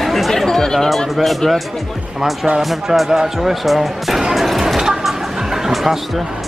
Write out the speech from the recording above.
Check that out with a bit of bread. I might try that. I've never tried that actually, so. Some pasta.